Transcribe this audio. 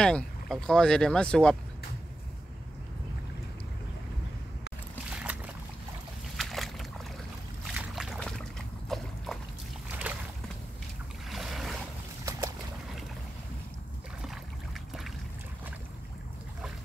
ง ปลาค่อสิได้มาสวบ